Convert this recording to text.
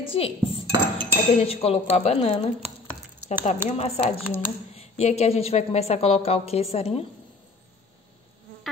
Ingredientes. Aqui a gente colocou a banana, já tá bem amassadinho. E aqui a gente vai começar a colocar o que, Sarinha?